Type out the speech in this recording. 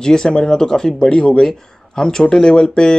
GSM Arena तो काफ़ी बड़ी हो गई, हम छोटे लेवल पे।